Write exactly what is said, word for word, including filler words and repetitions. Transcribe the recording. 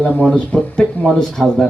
माणूस, प्रत्येक माणूस खासदार.